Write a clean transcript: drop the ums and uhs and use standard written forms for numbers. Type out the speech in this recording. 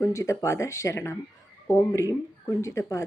ಕುಂಜಿತಪಾದ ಶರಣಂ. ಓಂ ಹ್ರೀಂ ಕುಂಜಿತಪಾದ.